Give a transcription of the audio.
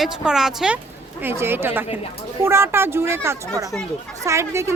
করা আছে। এই যে এটা দেখেন, পুরাটা জুড়ে কাজ করা, সাইড দিয়ে।